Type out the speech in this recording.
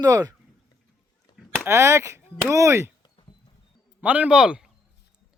সুন্দর। 1 2, মারেন বল।